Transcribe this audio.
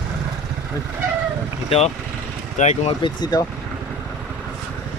Ito. Try ko mag-pitch ito.